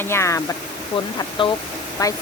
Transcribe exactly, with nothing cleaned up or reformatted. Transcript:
หญ้าบัดฝนผัดตกไป.